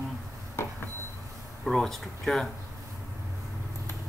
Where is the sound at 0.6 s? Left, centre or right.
Left.